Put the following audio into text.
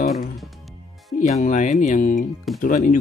Yang lain yang kebetulan ini.